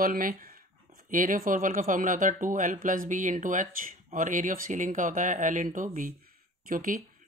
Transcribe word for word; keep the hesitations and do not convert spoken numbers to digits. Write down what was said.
Wall में area of four wall का formula होता है two L plus B into H और area of ceiling का होता है L into B, क्योंकि।